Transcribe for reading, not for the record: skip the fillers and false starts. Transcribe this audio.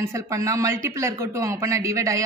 Cancel பண்ணால் multiple இருக்க 2 அங்கே பண்ணால் டிவைட் ஆகி.